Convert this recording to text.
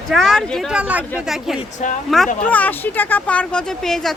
যার যেটা লাগবে দেখেন, মাত্র 80 টাকা পার গজে পেয়ে যাচ্ছে।